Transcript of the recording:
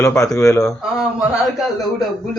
25,000. మొనాలు లేవు డబ్బులు.